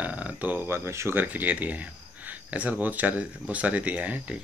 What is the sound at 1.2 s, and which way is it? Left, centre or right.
Speech, right.